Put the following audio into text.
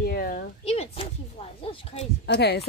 Yeah. Even tsetse flies. That's crazy. Okay, so.